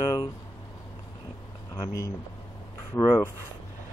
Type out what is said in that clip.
I mean proof.